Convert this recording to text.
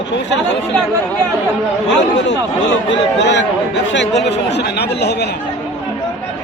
সমস্যা নেই, সমস্যা নেই। বলুক, বলুক, বলুক, বলুক, বলা লাগবে। ব্যবসায়িক বলবে, সমস্যা নেই, না বললে হবে না।